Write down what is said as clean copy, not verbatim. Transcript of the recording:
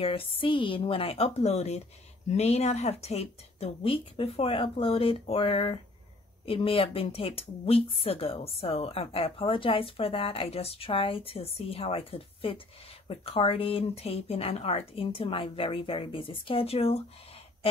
You're seeing when I upload it may not have taped the week before I uploaded, or it may have been taped weeks ago. So I apologize for that. I just try to see how I could fit recording, taping, and art into my very, very busy schedule.